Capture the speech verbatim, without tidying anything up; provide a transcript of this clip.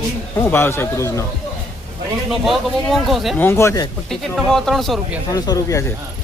શું ભાવ છે ક્રૂઝનો? ક્રૂઝનો ભાવ તો બહુ મોંઘો છે. મોંઘો છે. ટિકિટનો ભાવ ત્રણસો રૂપિયા. ત્રણસો રૂપિયા છે.